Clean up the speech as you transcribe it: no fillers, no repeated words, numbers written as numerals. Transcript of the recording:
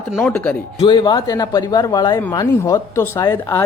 Not કરી. જો એ વાત એના પરિવારવાળાએ માની હોત તો શાયદ.